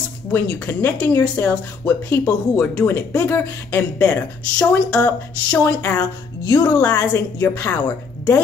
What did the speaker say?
When you're connecting yourselves with people who are doing it bigger and better, showing up, showing out, utilizing your power. Day